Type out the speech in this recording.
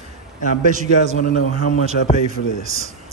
And I bet you guys want to know how much I paid for this.